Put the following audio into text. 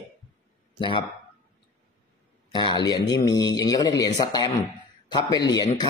นะครับ เหรียญที่มีอย่างนี้ก็เรียกเหรียญสแตมป์ถ้าเป็นเหรียญ